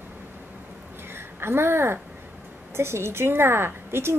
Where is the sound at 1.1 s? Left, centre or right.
Right.